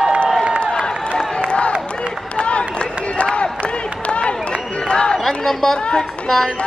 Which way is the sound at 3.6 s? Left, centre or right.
Left.